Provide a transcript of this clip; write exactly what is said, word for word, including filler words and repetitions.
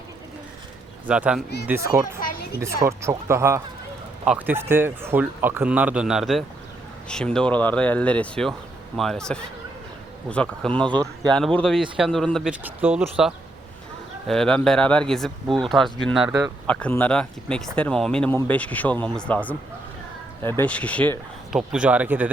Zaten Discord Discord çok daha aktifti. Full akınlar dönerdi. Şimdi oralarda yerler esiyor maalesef. Uzak akınla zor. Yani burada bir İskenderun'da bir kitle olursa e, ben beraber gezip bu tarz günlerde akınlara gitmek isterim ama minimum beş kişi olmamız lazım. beş kişi topluca hareket edip.